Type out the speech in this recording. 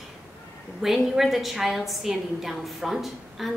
When you are the child standing down front on